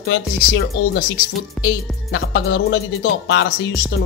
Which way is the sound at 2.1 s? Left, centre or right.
Left.